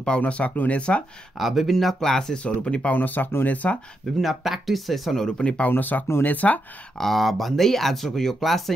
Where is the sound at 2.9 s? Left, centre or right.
Left.